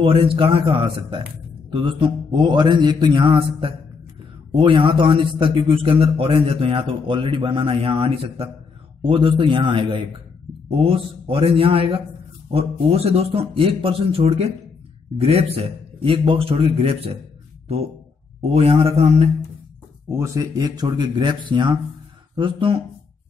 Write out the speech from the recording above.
Orange कहाँ कहाँ आ सकता है? तो दोस्तों ओ ऑरेंज एक तो यहाँ आ सकता है, ओ यहाँ तो आ नहीं सकता क्योंकि उसके अंदर ऑरेंज है, तो यहाँ तो ऑलरेडी बनाना यहाँ आ नहीं सकता। ओ दोस्तों यहाँ आएगा एक, ओ ऑरेंज यहाँ आएगा, और ओ से दोस्तों एक पर्सन छोड़ के ग्रेप्स है, एक बॉक्स छोड़ के ग्रेप्स है, तो ओ यहाँ रखा हमने, ओ से एक छोड़ के ग्रेप्स यहाँ। दोस्तों।